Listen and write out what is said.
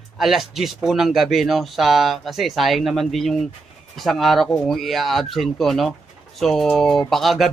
Alas 10 po ng gabi, no? Kasi sayang naman din yung isang araw ko kung i-absent ko, no? So baka gabi.